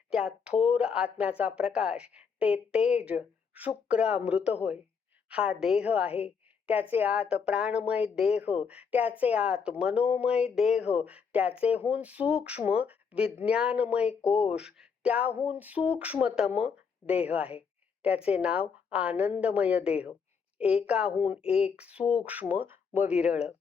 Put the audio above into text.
त्या थोर आत्म्याचा प्रकाश, ते तेज शुक्र अमृत होय. हा देह आहे, त्याचे आत प्राणमय देह, त्याचे आत मनोमय देह, त्याचेहून सूक्ष्म विज्ञानमय कोश, त्याहून सूक्ष्मतम देह आहे. त्याचे नाव आनंदमय देह. एकाहून एक सूक्ष्म व विरळ.